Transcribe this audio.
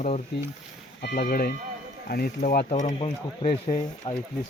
वरती आपला गड आहे आणि इथलं वातावरण पण खूप फ्रेश आहे. इथली.